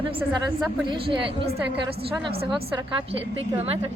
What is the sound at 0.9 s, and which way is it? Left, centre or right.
Speech, centre.